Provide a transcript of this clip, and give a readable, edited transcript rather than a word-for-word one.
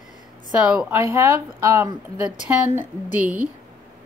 So I have the 10D.